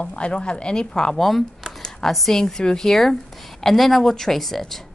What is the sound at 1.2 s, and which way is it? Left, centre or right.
A woman's voice, centre.